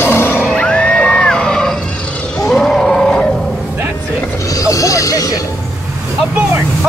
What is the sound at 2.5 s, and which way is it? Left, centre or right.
Grunt, centre.